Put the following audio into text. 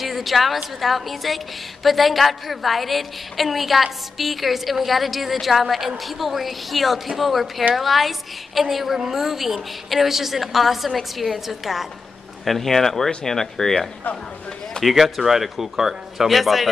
Do the dramas without music, but then God provided and we got speakers and we got to do the drama, and people were healed, people were paralyzed, and they were moving, and it was just an awesome experience with God. And Hannah, where's Hannah Kiriak? You got to ride a cool cart. Tell me about that.